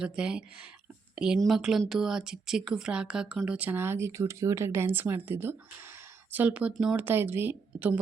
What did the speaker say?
ಇರುತ್ತೆ. ಹೆಣ್ಮಕ್ಳಂತೂ ಆ ಚಿಕ್ಕ ಚಿಕ್ಕ ಫ್ರಾಕ್ ಹಾಕ್ಕೊಂಡು ಚೆನ್ನಾಗಿ ಕ್ಯೂಟ್ ಕ್ಯೂಟಾಗಿ ಡ್ಯಾನ್ಸ್ ಮಾಡ್ತಿದ್ದು. ಸ್ವಲ್ಪ ಹೊತ್ತು ನೋಡ್ತಾ ಇದ್ವಿ ತುಂಬ.